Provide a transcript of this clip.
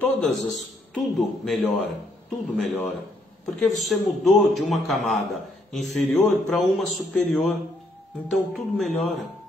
Tudo melhora, tudo melhora. Porque você mudou de uma camada inferior para uma superior. Então tudo melhora.